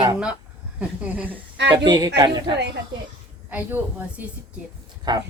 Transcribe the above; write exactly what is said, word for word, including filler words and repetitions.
เนาะ อายุ กะตีคือกัน อายุเท่าไหร่คะเจ๊ อายุว่าสี่สิบเจ็ด ครับ